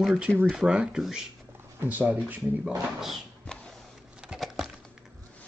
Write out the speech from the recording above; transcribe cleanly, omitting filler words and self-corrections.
One or two refractors inside each mini box.